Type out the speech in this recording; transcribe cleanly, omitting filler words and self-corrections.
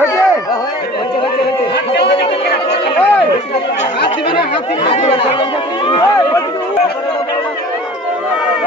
হাত দিবে না, হাত দিবে না।